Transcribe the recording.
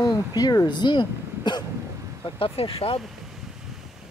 Um pierzinho, só que tá fechado.